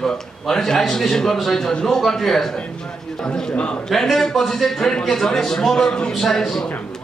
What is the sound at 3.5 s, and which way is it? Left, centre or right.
Speech, left.